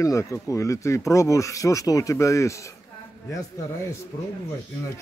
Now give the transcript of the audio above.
Какую? Или ты пробуешь всё, что у тебя есть? Я стараюсь пробовать и на